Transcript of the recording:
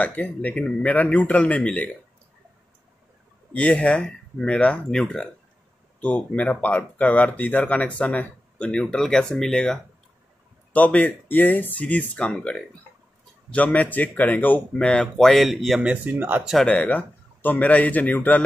आके, लेकिन मेरा न्यूट्रल नहीं मिलेगा। ये है मेरा न्यूट्रल, तो मेरा पार्क का वायर तो इधर कनेक्शन है, तो न्यूट्रल कैसे मिलेगा? तब ये सीरीज काम करेगा। जब मैं चेक करेंगे वो मैं कॉयल या मशीन अच्छा रहेगा तो मेरा ये जो न्यूट्रल।